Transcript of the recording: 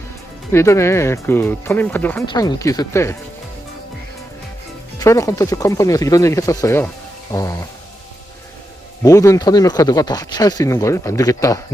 예전에 그 터닝 메카드가 한창 인기 있을 때 트레일러 컨텐츠 컴퍼니에서 이런 얘기 했었어요. 모든 터닝 메카드가 다 합체할 수 있는 걸 만들겠다.